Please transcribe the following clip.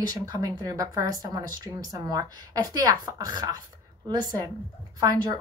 Coming through, but first I want to stream some more. Listen, find your